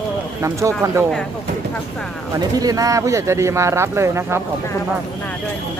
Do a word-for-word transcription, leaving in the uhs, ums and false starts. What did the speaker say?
นำโชคคอนโด หกสิบทับสาม วันนี้พี่ลีน่าผู้ใหญ่ใจดีมารับเลยนะครับ ขอบพระคุณมาก หนูนาด้วยหนู